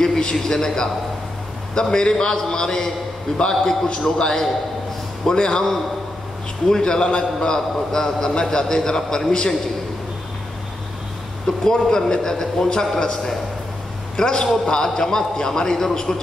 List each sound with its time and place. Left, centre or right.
0.0 s a man's voice: left
11.4 s a man's voice: left